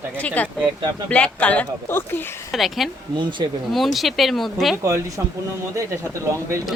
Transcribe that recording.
ঠিক আছে। একটা আপনার ব্ল্যাক কালার। ওকে, দেখেন মুন শেপের। মুন শেপের মধ্যে। খুবই কোয়ালিটি সম্পূর্ণের মধ্যে, এটার সাথে লং বেল্ট।